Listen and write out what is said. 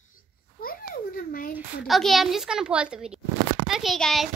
Why do I want to mine for the Okay, I'm just gonna pause the video. Okay, guys.